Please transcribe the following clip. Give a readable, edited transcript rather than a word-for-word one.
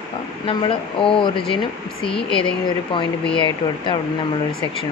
അപ്പം നമ്മൾ O ഒറിജിനും C ഏതെങ്കിലും ഒരു പോയിൻറ്റ് ബി ആയിട്ട് കൊടുത്ത് അവിടെ നമ്മളൊരു സെക്ഷൻ.